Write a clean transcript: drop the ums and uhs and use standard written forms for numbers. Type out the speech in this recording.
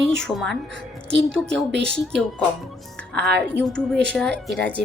সমান, কিন্তু কেউ বেশি কেউ কম। আর ইউটিউবে এসে এরা যে।